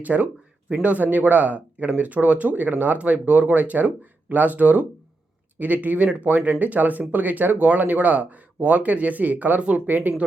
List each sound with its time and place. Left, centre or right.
0.0 s speech: right